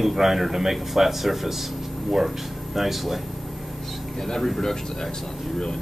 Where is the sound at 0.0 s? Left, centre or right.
Centre.